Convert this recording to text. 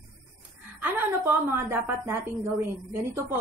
Ano-ano po ang mga dapat nating gawin? Ganito po.